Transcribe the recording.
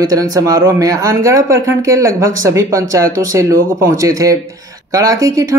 वितरण समारोह में अनगड़ा प्रखंड के लगभग सभी पंचायतों से लोग पहुंचे थे। कड़ाके की ठंड।